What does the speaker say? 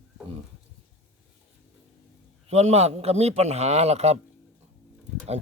ส่วนมากมันก็มีปัญหาล่ะครับ อัน